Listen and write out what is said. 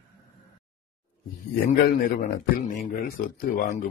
எங்கள் நிறுவனத்தில் நீங்கள் சொத்து வாங்கும்.